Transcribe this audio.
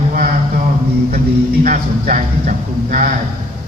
ว่าก็มีคดีที่น่าสนใจที่จับกุมได้